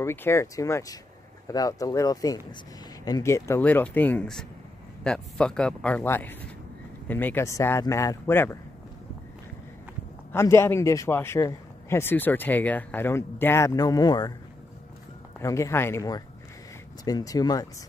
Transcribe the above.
We care too much about the little things and get the little things that fuck up our life and make us sad, mad, whatever. I'm dabbing dishwasher, Jesus Ortega. I don't dab no more. I don't get high anymore. It's been 2 months.